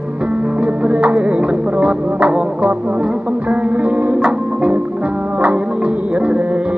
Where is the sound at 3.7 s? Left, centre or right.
Right.